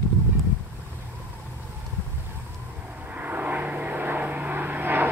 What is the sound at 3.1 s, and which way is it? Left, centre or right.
Vehicle, right.